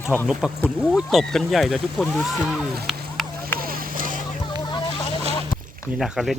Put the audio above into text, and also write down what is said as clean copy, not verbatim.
ทองนพคุณอู้ตบกันใหญ่เลยทุกคนดูสิ นี่นะเขาเล่น